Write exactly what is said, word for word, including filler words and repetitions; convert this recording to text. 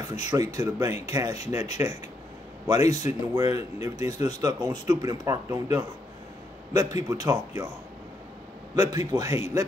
Straight to the bank, cashing that check. While they sitting there and everything's still stuck on stupid and parked on dumb. Let people talk, y'all. Let people hate. Let